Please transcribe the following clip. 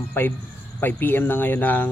5 PM na ngayon ng